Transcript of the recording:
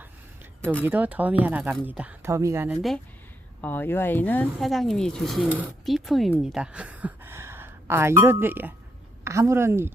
여기도 더미 하나 갑니다. 더미 가는데 이 아이는 사장님이 주신 비품입니다. 아, 이런데 아무런